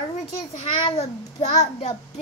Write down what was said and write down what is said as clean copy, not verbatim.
Ostriches have the.